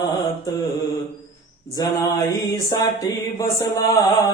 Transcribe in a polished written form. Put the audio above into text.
जनाईसाठी बसला.